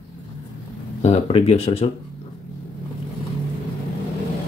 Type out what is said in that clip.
Previous result.